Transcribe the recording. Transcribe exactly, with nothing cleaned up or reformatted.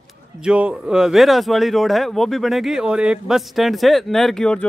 जो वेयरहाउस वाली रोड है वो भी बनेगी और एक बस स्टैंड से नहर की ओर जो।